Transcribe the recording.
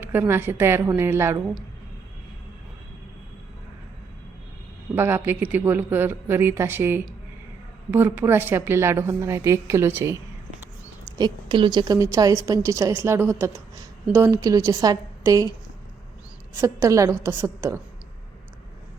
करून असे तयार होणारे लाडू. बघा आपले किती गोल करीत असे भरपूर असे आपले लाडू होणार आहेत 1 किलोचे. 1 किलोचे कमी 40-45 लाडू होतात. 2 किलोचे 60 ते 70 लाडू होतात, 70.